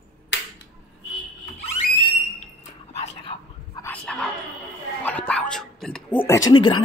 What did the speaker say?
आवाज लगाओ, आवाज लगाओ, बोलो ताऊ जू, जल्दी। वो ऐसे नहीं गिराने।